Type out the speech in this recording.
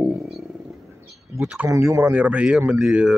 قلت لكم اليوم راني 4 أيام اللي.